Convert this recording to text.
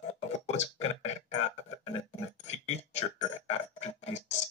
of what's going to happen in the future after these